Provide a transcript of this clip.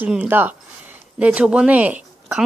입니다. 네, 저번에.